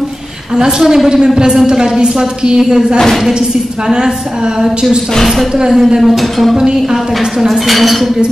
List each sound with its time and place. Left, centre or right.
0.6 s a woman's voice: centre
5.9 s speech: centre
6.5 s a woman's voice: centre
7.3 s speech: centre